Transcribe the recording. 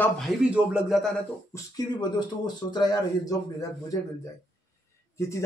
भाई भी जॉब लग जाता है ना तो उसकी भी दोस्तों वो सोच रहा है यार ये जॉब मिल जाए मुझे मिल जाए, ये चीज़।